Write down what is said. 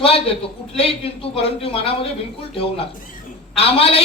विश्वास देतो, कुठलेही किंतु परंतु मनामध्ये बिलकुल ठेवू नका. आम्हालाही.